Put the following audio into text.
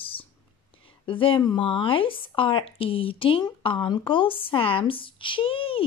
The mice are eating Uncle Sam's cheese.